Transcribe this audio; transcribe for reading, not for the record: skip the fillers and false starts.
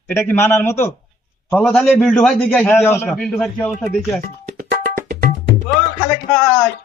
এটা কি মানার মতো? চলো তাহলে বিল্টু ভাই দেখে আসি কি হ্যাঁ, চলো, অবস্থা। বিল্টু ভাই কি অবস্থা দেখে আসি। ও খালেক ভাই।